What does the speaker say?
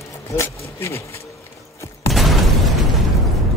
Evet, bitti mi?